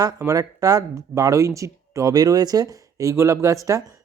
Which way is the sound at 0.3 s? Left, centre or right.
Right.